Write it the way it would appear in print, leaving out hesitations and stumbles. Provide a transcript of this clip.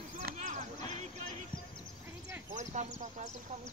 Ou ele tá muito atrás, ou ele tá muito.